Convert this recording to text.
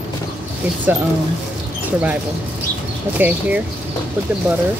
It's a survival. Okay, here, put the butter.